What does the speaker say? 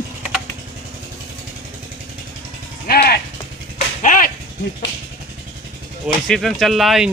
वैसे तो चल रहा है।